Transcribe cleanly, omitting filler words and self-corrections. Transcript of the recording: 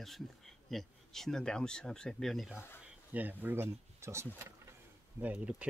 없습니다. 예, 신는데 아무 지장 없어요. 면이라. 예, 물건 좋습니다. 네, 이렇게.